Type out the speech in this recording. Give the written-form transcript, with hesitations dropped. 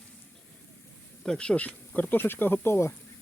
Так що ж, картошечка готова.